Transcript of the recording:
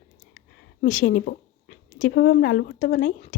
মিশিয়ে নিব। যেভাবে আমরা আলু ভর্তা বানাই।